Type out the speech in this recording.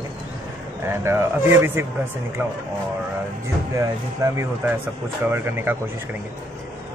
And अभी अभी सिर्फ घर से निकला हूँ और जितना भी होता है सब कुछ कवर करने का कोशिश करेंगे।